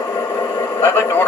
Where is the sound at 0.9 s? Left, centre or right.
Left.